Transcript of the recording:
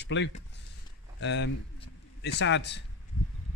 Blue. It's had